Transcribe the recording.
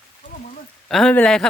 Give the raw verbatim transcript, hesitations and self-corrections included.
อ่าไม่เป็นไรครับ